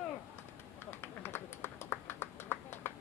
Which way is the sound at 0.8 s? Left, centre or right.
Left.